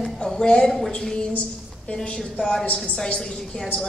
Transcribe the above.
A red, which means finish your thought as concisely as you can so